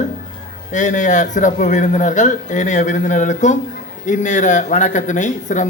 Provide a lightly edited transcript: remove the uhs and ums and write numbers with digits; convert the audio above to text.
ஏனைய சிறப்பு விருந்தினர்கள், ஏனைய விருந்தினர்களுக்கும் இந்நேர வணக்கத்தினை சிறந்த.